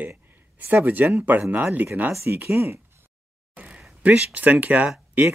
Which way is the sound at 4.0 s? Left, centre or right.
Right.